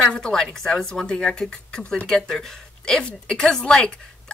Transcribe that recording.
Start with the lighting, because that was one thing I could completely get through. Because like,